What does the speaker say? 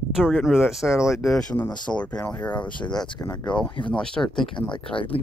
So we're getting rid of that satellite dish, and then the solar panel here, obviously that's gonna go. Even though I started thinking, like, could I leave